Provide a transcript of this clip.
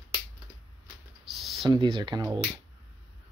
Some of these are kind of old.